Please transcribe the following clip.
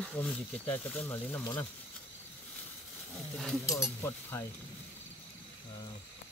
Ôm gì cái chai cho cái mà lấy nằm món nào. ปลอดภัย.